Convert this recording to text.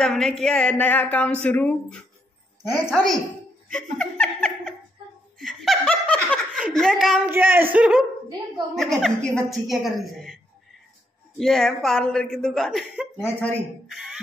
हमने किया है नया काम शुरू। है छोरी। ये काम किया है शुरू। मैं गधी की बच्ची क्या कर रही है? ये है पार्लर की दुकान। है छोरी।